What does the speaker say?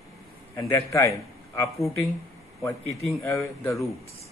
And that time uprooting was eating away the roots.